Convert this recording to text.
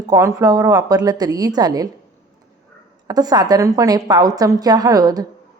Cornflower वापरलं तरीही चालेल. आता साधारणपणे पाव चमचा हळद.